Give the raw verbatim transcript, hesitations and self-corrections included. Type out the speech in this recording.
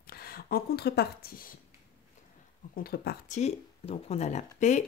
En contrepartie, en contrepartie, donc on a la paix.